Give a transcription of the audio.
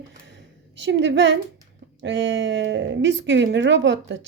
Şimdi ben bisküvimi robotta.